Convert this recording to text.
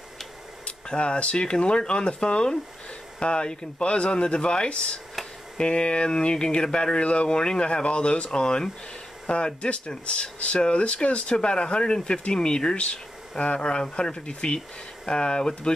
So you can alert on the phone, you can buzz on the device, and you can get a battery low warning. I have all those on. Distance. So this goes to about 150 meters, or 150 feet with the